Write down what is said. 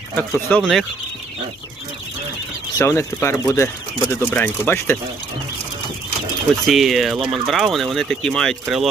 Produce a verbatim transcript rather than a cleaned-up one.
Так що все в них, все в них тепер буде, буде добренько. Бачите? Оці Ломан Брауни, вони такі мають крило.